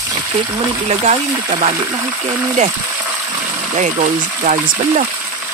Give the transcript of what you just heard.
Okey, kemudian bila garing kita baliklah ikan ni deh. Jangan garing sebelah.